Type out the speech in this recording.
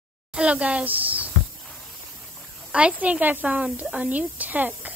Hello guys. I think I found a new tech.